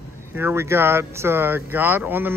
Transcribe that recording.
Here we got God on the